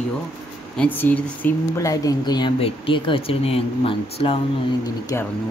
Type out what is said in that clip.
ഞാൻ ചെയ്ത് സിമ്പിളായിട്ട് നിങ്ങൾക്ക് ഞാൻ വെട്ടിയൊക്കെ വെച്ചിരുന്ന ഞങ്ങൾക്ക് മനസ്സിലാവുമെന്ന് എനിക്ക് അറിഞ്ഞു.